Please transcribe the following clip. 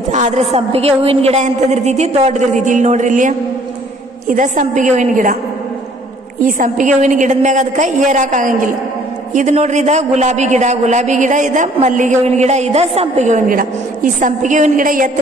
ಆದ್ರೆ ಸಂಪಿಗೆ ಹೂವಿನ ಗಿಡ ಎಂತದ್ ಇರ್ತೈತಿ? ದೊಡ್ಡದಿರ್ತೈತಿ. ಇಲ್ಲಿ ನೋಡ್ರಿ, ಇಲ್ಲಿ ಇದ ಸಂಪಿಗೆ ಹೂವಿನ ಗಿಡ. ಈ ಸಂಪಿಗೆ ಹೂವಿನ ಗಿಡದ ಮ್ಯಾಗ ಅದಕ್ಕ ಏರಾಕ ಆಗಂಗಿಲ್ಲ. ಇದು ನೋಡ್ರಿ, ಇದ ಗುಲಾಬಿ ಗಿಡ, ಗುಲಾಬಿ ಗಿಡ, ಇದ ಮಲ್ಲಿಗೆ ಹೂವಿನ ಗಿಡ, ಇದ ಸಂಪಿಗೆ ಹೂವಿನ ಗಿಡ. ಈ ಸಂಪಿಗೆ ಹೂವಿನ ಗಿಡ ಎತ್ತರ.